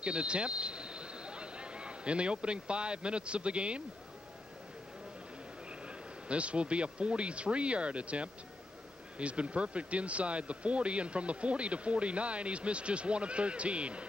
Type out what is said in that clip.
Attempt in the opening 5 minutes of the game. This will be a 43-yard attempt. He's been perfect inside the 40, and from the 40 to 49, he's missed just 1 of 13.